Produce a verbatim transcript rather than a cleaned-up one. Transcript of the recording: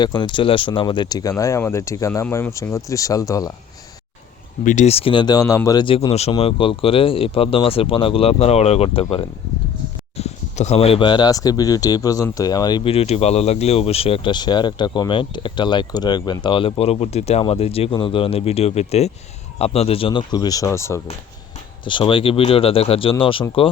এখন চলে আসুন আমাদের ঠিকানায়। আমাদের ঠিকানা ময়মনসিংহ ত্রিশাল ধলা। ভিডিও স্ক্রিনে দেওয়া নাম্বারে যে কোনো সময় কল করে এই পাবদা মাছের পোনাগুলো আপনারা অর্ডার করতে পারেন। তো খামারি ভাইয়েরা, আজকের ভিডিওটি এই পর্যন্তই। আমার এই ভিডিওটি ভালো লাগলে অবশ্যই একটা শেয়ার, একটা কমেন্ট, একটা লাইক করে রাখবেন, তাহলে পরবর্তীতে আমাদের যে কোনো ধরনের ভিডিও পেতে আপনাদের জন্য খুবই সহজ হবে। তো সবাইকে ভিডিওটা দেখার জন্য অসংখ্য।